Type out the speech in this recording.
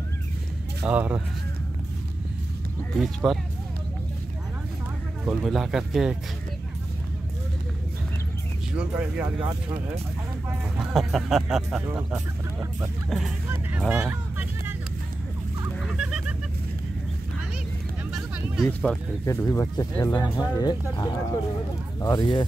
और बीच पर कुल मिला करके एक जीवन का एक यादगार क्षण है। हाँ, बीच पर क्रिकेट भी बच्चे खेल रहे हैं ये। हाँ, और ये।